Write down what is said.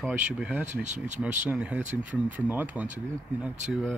Pride should be hurting. It's most certainly hurting from my point of view, you know, to